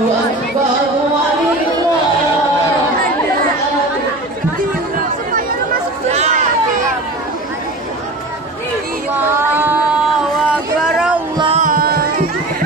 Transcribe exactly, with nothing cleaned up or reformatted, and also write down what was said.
Allahu Akbar Allah.